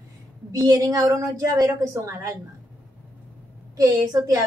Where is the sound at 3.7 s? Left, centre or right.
Right.